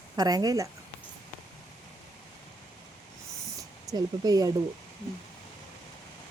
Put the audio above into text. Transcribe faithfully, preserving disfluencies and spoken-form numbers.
പറയാൻ കഴിയില്ല, ചിലപ്പോൾ പെയ്യാണ്ട് പോകും.